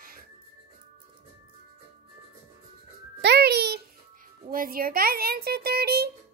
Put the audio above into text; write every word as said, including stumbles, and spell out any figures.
thirty. Was your guys' answer thirty?